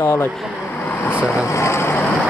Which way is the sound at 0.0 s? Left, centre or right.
Left.